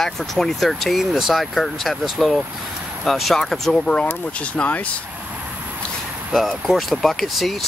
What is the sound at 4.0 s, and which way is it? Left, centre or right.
Speech, left.